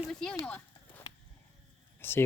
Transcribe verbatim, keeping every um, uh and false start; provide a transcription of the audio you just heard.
ปลาซิวอยู่อ่ะ ซิ